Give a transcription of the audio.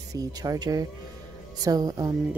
charger. So